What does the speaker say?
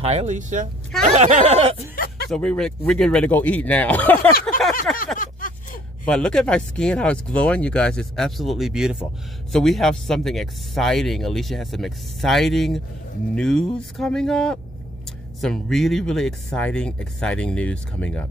Hi, Alicia. Hi, guys. So we're getting ready to go eat now. But look at my skin, how it's glowing, you guys. It's absolutely beautiful. So we have something exciting. Alicia has some exciting news coming up. Some really, really exciting, exciting news coming up.